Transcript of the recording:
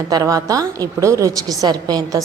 తర్వాత ఇప్పుడు రుచికి సరిపోయేంత.